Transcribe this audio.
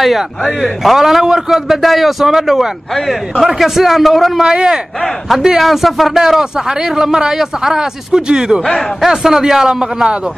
Ayaan xoolana warkood baddaayoo sooma dhowaan. Marka sidaan dhowran maayee, haddii aan safar dheer oo saxariir la maraayo saxarahaas isku jiido ee sannad yaala maqnaado.